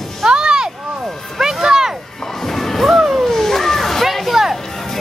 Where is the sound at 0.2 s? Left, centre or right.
Right.